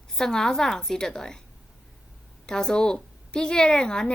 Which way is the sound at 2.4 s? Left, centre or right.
Centre.